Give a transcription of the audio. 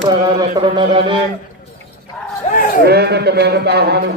గారు ఎక్కడున్నా కానీ వేదిక మీదకి ఆహ్వానిస్తున్నారు.